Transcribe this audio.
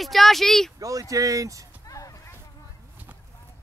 Joshy. Goalie change.